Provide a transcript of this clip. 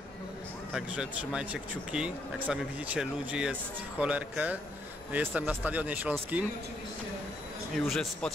Także trzymajcie kciuki. Jak sami widzicie, ludzi jest w cholerkę. Jestem na Stadionie Śląskim. Już jest spot.